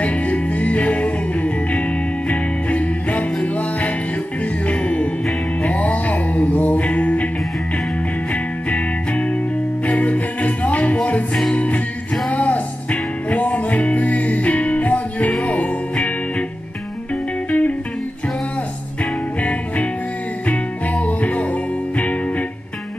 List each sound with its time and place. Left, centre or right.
0.0 s music: left
8.3 s music: left
17.5 s music: left
20.4 s music: left